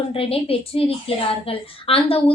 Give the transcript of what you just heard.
ஒன்றினை பெற்றிருக்கிறார்கள். அந்த.